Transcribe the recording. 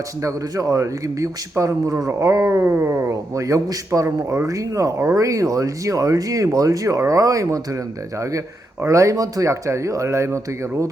친다 그러죠. 이게 미국식 발음으로는 뭐 영국식 발음으로 얼리가 얼리 얼지 얼지 멀지 alignment 그랬는데, 자, 이게 alignment 약자죠. Alignment, 이게 road.